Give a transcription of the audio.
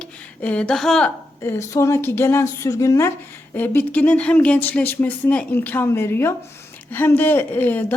Daha sonraki gelen sürgünler bitkinin hem gençleşmesine imkan veriyor hem de.